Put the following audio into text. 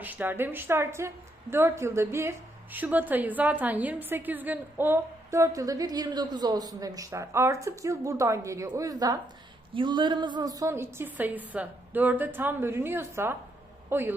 Demişler ki 4 yılda bir Şubat ayı zaten 28 gün, o 4 yılda bir 29 olsun demişler. Artık yıl buradan geliyor. O yüzden yıllarımızın son iki sayısı 4'e tam bölünüyorsa o yıl.